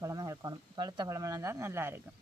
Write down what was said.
பழமாக இருக்கணும். பழுத்த பழமெல்லாம் இருந்தால் நல்லா இருக்கும்.